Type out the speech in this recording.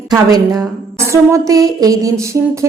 খাবেন না। শাস্ত্রমতে এই দিন শিম খেলে।